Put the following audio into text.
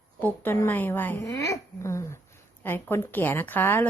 ปลูกต้นไม้ไว้ ไอ้คนแก่นะคะ